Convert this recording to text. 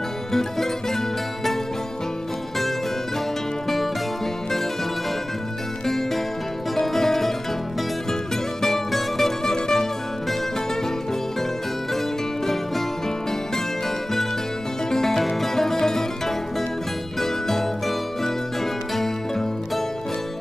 (no speech)